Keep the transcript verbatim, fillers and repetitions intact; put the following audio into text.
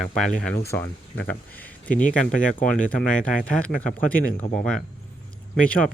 างปลาหรือหางลูกศรนะครับ ทีนี้การพยากรณ์หรือทำนายทายทักนะครับ ข้อที่ หนึ่ง เขาบอกว่า ไม่ชอบ